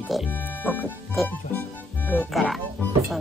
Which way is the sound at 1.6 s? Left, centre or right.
Left.